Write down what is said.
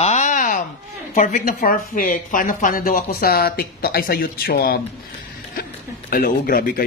Perfect na perfect. Fan na fan na daw ako sa TikTok, ay sa YouTube. Hello, grabe kayo.